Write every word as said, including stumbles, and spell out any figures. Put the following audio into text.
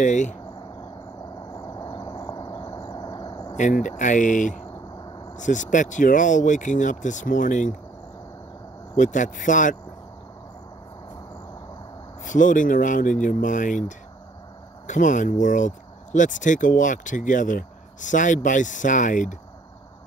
And I suspect you're all waking up this morning with that thought floating around in your mind. Come on, world, let's take a walk together, side by side.